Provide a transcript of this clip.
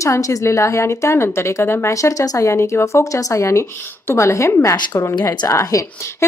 छान शिजलेलं आहे आणि त्यानंतर एखाद्या मॅशरच्या साहाय्याने किंवा फोकच्या साहाय्याने तुम्हाला हे मॅश करून घ्यायचं आहे. हे.